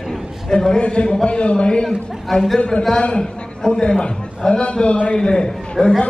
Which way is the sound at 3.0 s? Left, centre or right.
Left.